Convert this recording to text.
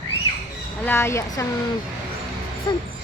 Alaya sang. San?